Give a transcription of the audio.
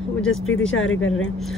वो जसप्रीत इशारे कर रहे हैं।